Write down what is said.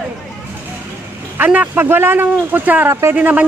Anak, pag wala ng kutsara, pwede naman.